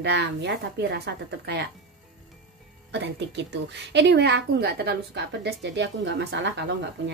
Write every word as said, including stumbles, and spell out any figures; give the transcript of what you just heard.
Ya, tapi rasa tetap kayak otentik gitu. Anyway, aku nggak terlalu suka pedas, jadi aku nggak masalah kalau nggak punya.